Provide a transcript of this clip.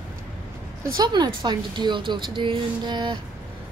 I was hoping I'd find a deodor today, and.